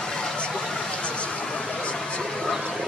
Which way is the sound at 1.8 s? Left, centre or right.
Left.